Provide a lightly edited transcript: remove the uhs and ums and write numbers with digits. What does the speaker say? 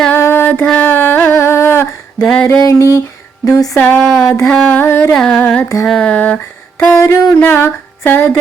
రాధా ధరణి దుసాధా రాధా తరుణ.